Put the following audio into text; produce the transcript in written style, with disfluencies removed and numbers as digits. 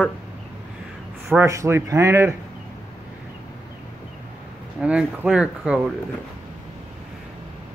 Freshly painted and then clear coated.